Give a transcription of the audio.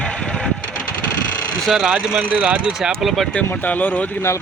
చూసారు, రాజమండ్రి రాజు చేపలు పట్టే ముఠాలో రోజుకి 40.